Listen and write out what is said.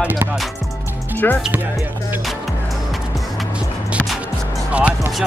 Got you, I got you. Sure? Yeah. Oh, I fucked up.